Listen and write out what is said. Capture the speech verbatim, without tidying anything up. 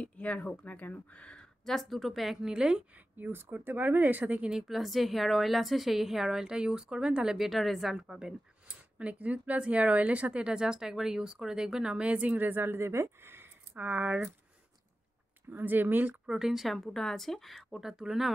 Hair হোক না কেন, জাস্ট দুটো প্যাক নিলেই ইউজ করতে পারবেন। এর সাথে ক্লিনিক প্লাস যে হেয়ার অয়েল আছে সেই হেয়ার অয়েলটা ইউজ করবেন, তাহলে বেটার রেজাল্ট পাবেন। মানে clinic plus hair অয়েলের সাথে এটা জাস্ট একবার ইউজ করে দেখবেন, অ্যামেজিং রেজাল্ট দেবে। আর যে মিল্ক প্রোটিন শ্যাম্পুটা আছে ওটার তুলনায়।